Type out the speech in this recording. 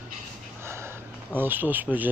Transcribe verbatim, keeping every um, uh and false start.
Ağustos böceği.